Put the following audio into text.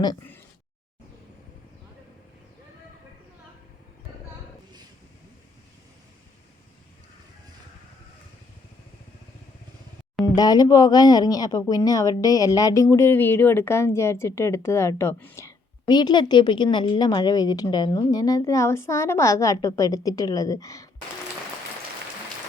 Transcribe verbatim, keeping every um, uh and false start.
എന്തായാലും പോകാൻ ഇറങ്ങി. അപ്പോൾ പിന്നെ അവരുടെ എല്ലാവരുടെയും കൂടി ഒരു വീഡിയോ എടുക്കാമെന്ന് വിചാരിച്ചിട്ട് എടുത്തതാട്ടോ. വീട്ടിലെത്തിയപ്പോഴേക്കും നല്ല മഴ പെയ്തിട്ടുണ്ടായിരുന്നു. ഞാനത് അവസാന ഭാഗമാട്ടോ ഇപ്പോൾ എടുത്തിട്ടുള്ളത്.